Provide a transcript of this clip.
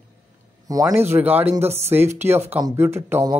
One is regarding the safety of computed tomography.